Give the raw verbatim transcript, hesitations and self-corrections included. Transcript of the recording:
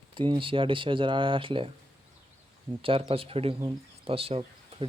तीनशे अडीचशे जर आळ्या असल्या, चार पाच फिडिंग होऊन पाच सहा.